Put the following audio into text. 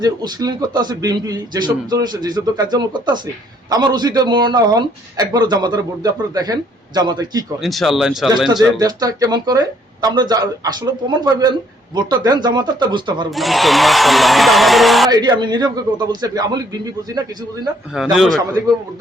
যে উস্কিলিং করতে আছে বিএনপি, যেসব কার্যক্রম করতে আছে, আমার উচিত মনে হন একবারও জামাতের ভোট দিয়ে আপনারা দেখেন জামাতে কি করে, ইনশাআল্লাহ ইনশাআল্লাহ ইনশাআল্লাহ। দেশটা কেমন করে, আমরা আসলে প্রমাণ পাবেন, ভোটটা দেন জামাতের, তা বুঝতে পারবেন। মাশাআল্লাহ। আমাদের এটি আমি নিরপেক্ষ কথা বলছি, আমি আমলিক বিএনপি বুঝি না, কিছু বুঝি না, হ্যাঁ, নিরপেক্ষ। সামাজিকভাবে ভোট।